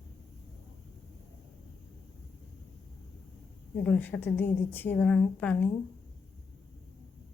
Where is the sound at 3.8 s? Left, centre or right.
Centre.